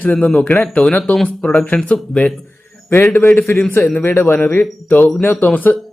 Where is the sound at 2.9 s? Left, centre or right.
Left.